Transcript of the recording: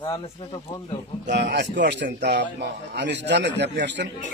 তা আজকেও আসছেন, তা আনিস জানেন যে আপনি আসছেন?